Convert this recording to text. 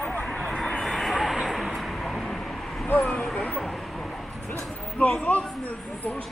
老早子呢是从。